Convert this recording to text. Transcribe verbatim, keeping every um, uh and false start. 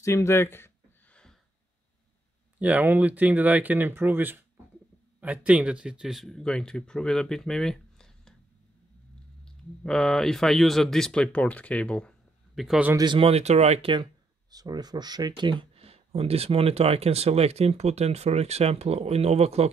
Steam Deck. Yeah, only thing that I can improve is, I think that it is going to improve it a bit maybe, uh, if I use a DisplayPort cable, because on this monitor I can, sorry for shaking, on this monitor I can select input, and for example in overclock.